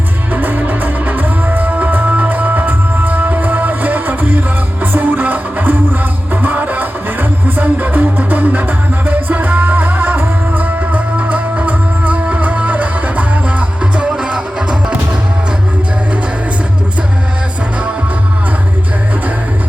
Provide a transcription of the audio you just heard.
ఏకవీర శూర క్రూర మార నిరంకుశంగా దూకుతున్న దానవేశ్వర, రక్తధార చోర శత్రుశాసన.